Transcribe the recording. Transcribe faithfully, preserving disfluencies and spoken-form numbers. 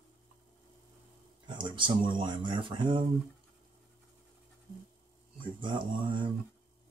I leave a similar line there for him. Leave that line.